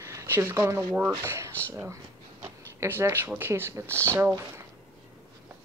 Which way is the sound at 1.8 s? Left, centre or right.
Right.